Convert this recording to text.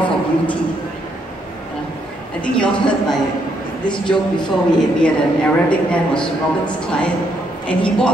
For beauty. I think you all heard this joke before. We had an Arabic man, was Robert's client, and he bought